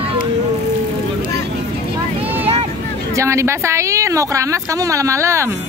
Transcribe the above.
Jangan dibasahin, mau keramas kamu malam-malam.